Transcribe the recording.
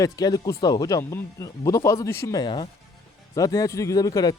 Evet, geldik Gustavo. Hocam bunu fazla düşünme ya. Zaten her türlü güzel bir karakter.